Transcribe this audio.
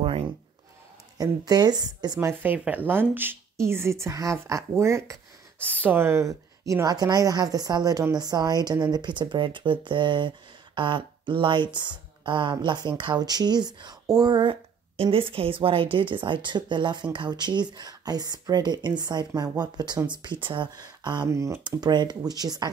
Boring. And this is my favorite lunch, easy to have at work. So, you know, I can either have the salad on the side and then the pita bread with the light Laughing Cow cheese, or in this case, what I did is I took the Laughing Cow cheese, I spread it inside my Warburtons pita bread, which is